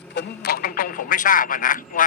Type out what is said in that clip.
ผมบอกตรงๆผมไม่ทราบนะว่า